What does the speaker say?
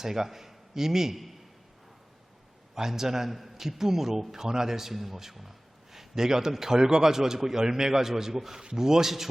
자체가 이미 완전한 기쁨으로 변화될 수 있는 것이구나. 내게 어떤 결과가 주어지고 열매가 주어지고 무엇이